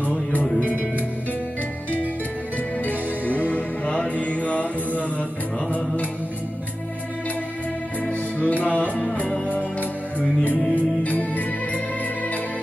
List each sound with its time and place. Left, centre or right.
0.0 s music: left
2.8 s music: left
3.9 s mantra: left
8.1 s music: left